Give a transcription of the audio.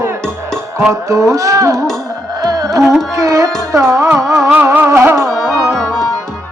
কত সুর বুকে।